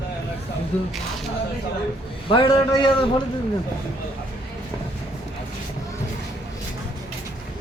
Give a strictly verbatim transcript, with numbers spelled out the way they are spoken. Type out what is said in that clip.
কিন্তু বাইরে একটা ইয়ে বলে দিন।